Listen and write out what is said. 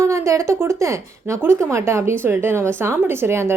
நான் அந்த இடத்த கொடுத்தேன், நான் கொடுக்க மாட்டேன் அப்படின்னு சொல்லிட்டு நம்ம சாமுண்டீஸ்வரி அந்த